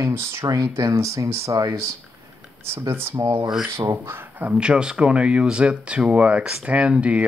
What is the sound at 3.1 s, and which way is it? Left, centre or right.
Speech, right.